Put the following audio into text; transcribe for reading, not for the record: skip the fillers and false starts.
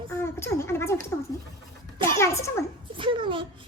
아, 고쳤네. 아, 근데 마지막에 고쳤던 것 같은데. 야, 13번은? 13번에.